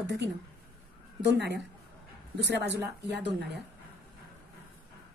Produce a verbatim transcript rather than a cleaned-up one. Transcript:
पद्धतीनं दोन नाड्या, दुसऱ्या बाजूला या दोन नाड्या.